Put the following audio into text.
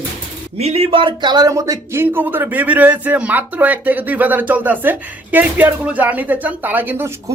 মিলিবার কালারের মধ্যে কিং কবুতরের বেবি রয়েছে, মাত্র 1 থেকে 2 ফেদারে চলতে আছে। এই পেয়ারগুলো যারা নিতে চান তারা কিন্তু খুব।